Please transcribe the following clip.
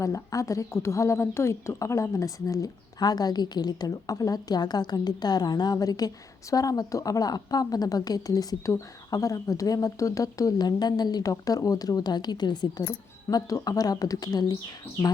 ಆದರೆ ಕುತೂಹಲವಂತೂ ಇತ್ತು ಅವಳ ಮನಸ್ಸಿನಲ್ಲಿ. ಹಾಗಾಗಿ ಕೇಳಿದ್ದಳು. ಅವಳ ತ್ಯಾಗ ಕಂಡಿದ್ದ ರಾಣಾ ಅವರಿಗೆ ಸ್ವರ ಮತ್ತು ಅವಳ ಅಪ್ಪ ಅಮ್ಮನ ಬಗ್ಗೆ ತಿಳಿಸಿದ್ದು, ಅವರ ಮದುವೆ ಮತ್ತು ದತ್ತು ಲಂಡನ್ನಲ್ಲಿ ಡಾಕ್ಟರ್ ಓದಿರುವುದಾಗಿ ತಿಳಿಸಿದ್ದರು ಮತ್ತು ಅವರ ಬದುಕಿನಲ್ಲಿ.